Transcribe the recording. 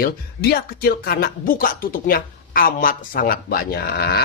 Dia kecil karena buka tutupnya amat sangat banyak.